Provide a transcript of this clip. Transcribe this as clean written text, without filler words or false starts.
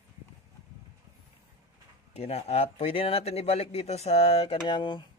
Okay na. At pwede na natin ibalik dito sa kanyang